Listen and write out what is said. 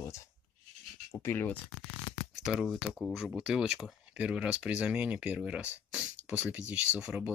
Вот. Купили вот вторую такую уже бутылочку. Первый раз при замене, первый раз после 5 часов работы.